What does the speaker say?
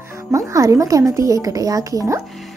මං හරිම කැමතියි ඒකට. එයා කියනවා.